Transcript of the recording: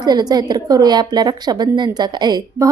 आहे तर करूया आपला रक्षाबंधनचा काय.